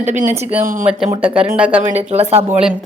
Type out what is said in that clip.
എന്നിട്ട് പിന്നെ ചിക്കൻ മറ്റേ മുട്ടക്കറി ഉണ്ടാക്കാൻ വേണ്ടിയിട്ടുള്ള സബോളയും.